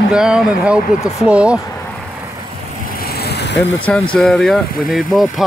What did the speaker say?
Down and help with the floor in the tent area. We need more.